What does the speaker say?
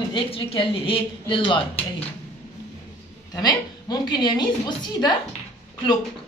ال electrical لايه؟ لل light اهي. تمام. ممكن يا ميس بصي ده clock.